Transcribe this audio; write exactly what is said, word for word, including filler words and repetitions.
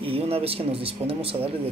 Y una vez que nos disponemos a darle de